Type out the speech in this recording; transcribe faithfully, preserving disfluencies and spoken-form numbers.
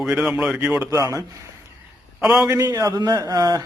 സൗകര്യം നമ്മൾ ഒരുക്കി കൊടുത്തതാണ്. അപ്പൊ നമുക്കിനി അതിന്ന്.